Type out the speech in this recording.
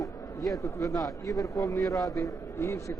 Є тут вина і Верховної Ради, і інших.